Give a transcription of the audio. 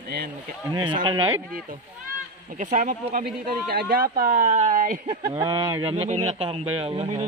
Ayan, Ano yun, naka-live? Kami dito. Magkasama po kami dito ni Kaagapay. Ah, dami kong nakahang bayawa.